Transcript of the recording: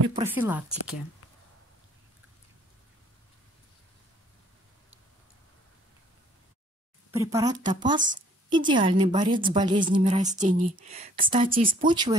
При профилактике. Препарат Топаз – идеальный борец с болезнями растений. Кстати, из почвы